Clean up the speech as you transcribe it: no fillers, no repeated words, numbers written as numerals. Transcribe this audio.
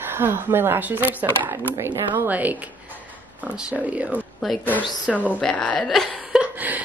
Oh, my lashes are so bad right now. Like, I'll show you. Like, they're so bad.